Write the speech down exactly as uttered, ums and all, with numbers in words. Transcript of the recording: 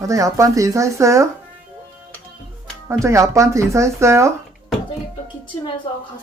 아정이 아빠한테 인사했어요? 아정이 아빠한테 인사했어요? 아정이 또 기침해서 가서.